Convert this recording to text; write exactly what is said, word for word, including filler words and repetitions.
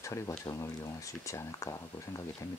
처리 과정을 이용할 수 있지 않을까 하고 생각이 됩니다.